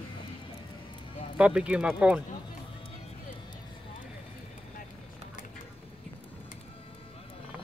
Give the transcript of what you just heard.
Barbecue my phone.